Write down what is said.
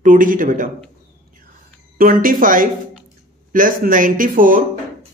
2 digit है बेटा। 25 plus 94।